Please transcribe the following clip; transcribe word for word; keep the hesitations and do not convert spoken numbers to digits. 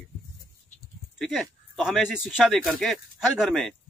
ठीक है, तो हमें ऐसी शिक्षा दे करके हर घर में।